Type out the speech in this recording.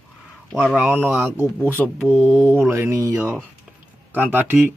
Warna aku sepuh lah ini ya. Kan tadi.